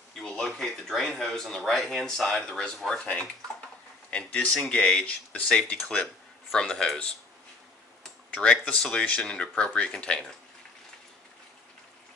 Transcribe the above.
You will locate the drain hose on the right-hand side of the reservoir tank and disengage the safety clip from the hose. Direct the solution into appropriate container.